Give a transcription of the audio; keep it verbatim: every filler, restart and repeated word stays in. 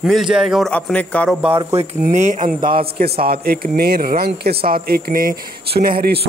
मिल जाएगा और अपने कारोबार को एक नए अंदाज के साथ, एक नए रंग के साथ, एक नए सुनहरी।